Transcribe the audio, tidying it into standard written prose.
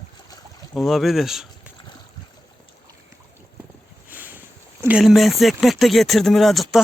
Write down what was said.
Olabilir. Gelin, ben size ekmek de getirdim birazcık da.